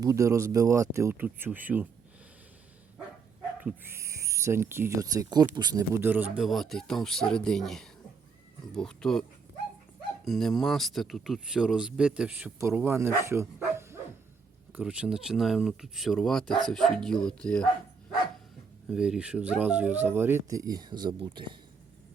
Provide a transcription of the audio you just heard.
Буде розбивати отут цю всю. Тут всенький оцей корпус не буде розбивати і там всередині. Бо хто не масте, то тут все розбите, все порване, все. Коротше, починає воно тут все рвати, це все діло, то я вирішив зразу його заварити і забути.